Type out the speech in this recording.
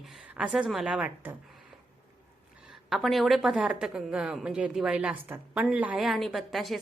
असंच मला वाटतं. आपण एवढे पदार्थ म्हणजे दिवाळीला असतात, पण लाह्या आणि बत्ताशे.